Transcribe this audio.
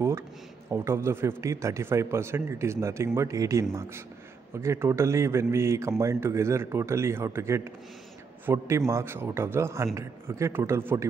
Out of the 50, 35%, it is nothing but 18 marks. Okay, totally when we combine together, totally you have to get 40 marks out of the 100. Okay, total 40.